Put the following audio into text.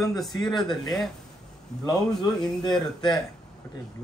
ಒಂದು ಸೀರೆದಲ್ಲಿ ಬ್ಲೌಸು ಹಿಂದೆ ಇರುತ್ತೆ.